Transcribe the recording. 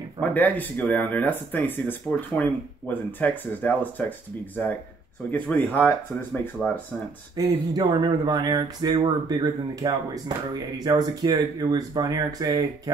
My dad used to go down there, and that's the thing. See, the Sportatorium was in Texas, Dallas, Texas to be exact. So it gets really hot, so this makes a lot of sense. And if you don't remember the Von Erichs, they were bigger than the Cowboys in the early 80s. I was a kid. It was Von Erichs A,